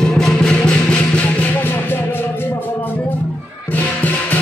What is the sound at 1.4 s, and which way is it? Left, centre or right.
Music, left.